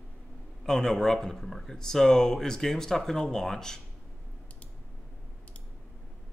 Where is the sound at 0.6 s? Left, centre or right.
Centre.